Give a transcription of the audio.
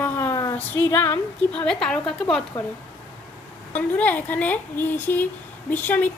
শ্রীরাম কিভাবে তাড়কাকে বধ করে। বন্ধুরা, এখানে ঋষি বিশ্বামিত্র।